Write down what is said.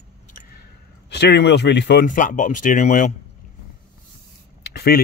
Steering wheel's really fun, flat bottom steering wheel. Feel it.